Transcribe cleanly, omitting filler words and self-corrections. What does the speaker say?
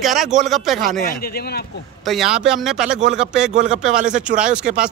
कह रहा है गोलगप्पे खाने हैं। दे दे मैंने आपको। तो यहाँ पे हमने पहले गोलगप्पे, एक गोलगप्पे वाले से चुराए, उसके पास।